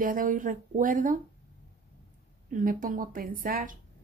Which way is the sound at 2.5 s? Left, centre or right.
Right.